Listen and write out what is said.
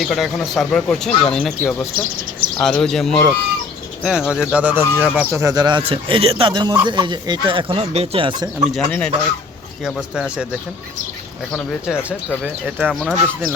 এই কটা এখনও সার্ভার করছে, জানি না কী অবস্থা। আর ওই যে মোরগ, হ্যাঁ, ওই যে দাদা দাদি যারা বাচ্চা যারা আছে, এই যে তাদের মধ্যে এই যে এটা এখনও বেঁচে আছে, আমি জানি না এটা কী অবস্থায় আছে। দেখেন এখনও বেঁচে আছে, তবে এটা মনে হয় বেশি দিন।